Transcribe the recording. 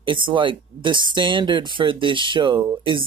It's like the standard for this show is